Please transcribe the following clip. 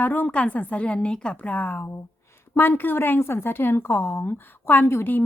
ร่วมการสั่นสะเทือนนี้กับเรา มันคือแรงสั่นสะเทือนของความอยู่ดี